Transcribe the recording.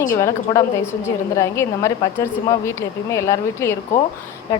நீங்கள் விளக்கு போடாமல் தயவு செஞ்சு இருந்துறாங்க. இந்த மாதிரி பச்சரிசி மாவு வீட்டில் எப்பயுமே எல்லார் வீட்லேயும் இருக்கும்.